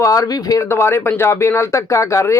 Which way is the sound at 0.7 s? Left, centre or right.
Left.